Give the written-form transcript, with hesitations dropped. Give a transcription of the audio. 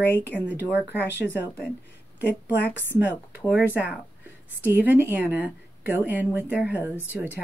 Break and the door crashes open. Thick black smoke pours out. Steve and Anna go in with their hose to attack.